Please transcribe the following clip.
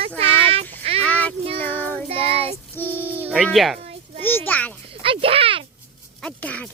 7, 8, 9, 10, 11. 11, 18, 18.